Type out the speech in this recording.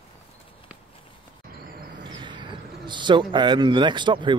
So, and the next stop, here